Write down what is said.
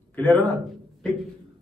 Clear है ना? ठीक।